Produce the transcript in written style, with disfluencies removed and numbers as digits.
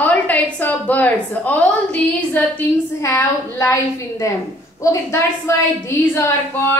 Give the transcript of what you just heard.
All types of birds. All these things have life in them. Okay, that's why these are called.